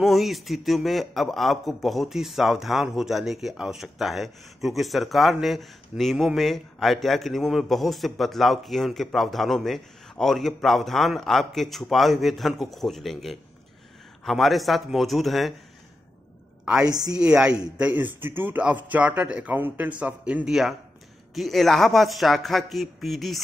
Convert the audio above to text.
ही स्थितियों में अब आपको बहुत ही सावधान हो जाने की आवश्यकता है, क्योंकि सरकार ने नियमों में, आईटीआर के नियमों में बहुत से बदलाव किए हैं उनके प्रावधानों में, और ये प्रावधान आपके छुपाए हुए धन को खोज लेंगे। हमारे साथ मौजूद हैं ICAI, the Institute of Chartered Accountants of India की इलाहाबाद शाखा की पीडीसी।